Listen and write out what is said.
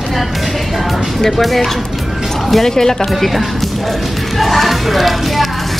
¿De cuál he hecho? Ya le eché la cafecita.